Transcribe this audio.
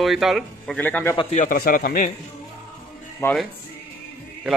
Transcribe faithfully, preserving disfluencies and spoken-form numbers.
Y tal, porque le he cambiado pastillas traseras también, ¿vale? Que la